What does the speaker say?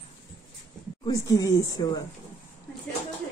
Кузьке весело.